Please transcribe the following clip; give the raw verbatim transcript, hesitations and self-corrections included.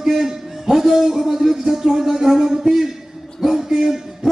সদৌ অসম আদিবাসী ছাত্ৰ সন্থাৰ সভাপতি গমকে।